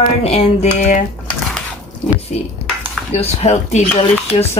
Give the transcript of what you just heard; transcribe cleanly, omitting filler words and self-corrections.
And the, you see, those healthy, delicious.